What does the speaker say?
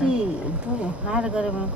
हार गरेमा।